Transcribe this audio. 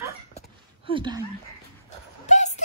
Who's behind me?